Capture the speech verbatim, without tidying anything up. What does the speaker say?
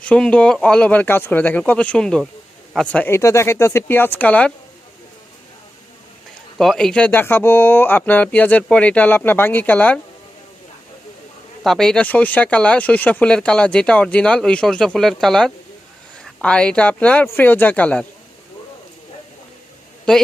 সুন্দর all over কাজ করে, দেখেন কত সুন্দর। আচ্ছা, এটা দেখাইতেছে পেঁয়াজ কালার। তো এইটা দেখাবো আপনার পেঁয়াজের পর এটা হলো আপনার বাঙ্গি কালার। তারপরে এটা সরিষা কালার, সরিষা ফুলের কালার যেটা অরিজিনাল ওই সরিষা ফুলের কালার। আর এটা আপনার ফিরোজা কালার। তো।